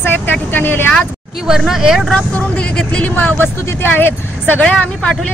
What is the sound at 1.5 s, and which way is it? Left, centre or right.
Speech, centre.